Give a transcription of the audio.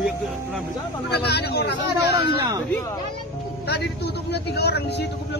Udah nggak ada orang. Ada orangnya. Tadi ditutupnya 3 orang di situ. Aku bilang.